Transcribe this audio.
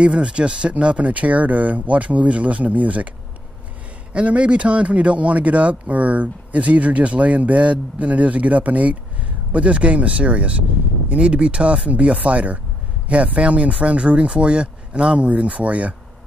Even if it's just sitting up in a chair to watch movies or listen to music. And there may be times when you don't want to get up, or it's easier to just lay in bed than it is to get up and eat. But this game is serious. You need to be tough and be a fighter. You have family and friends rooting for you, and I'm rooting for you.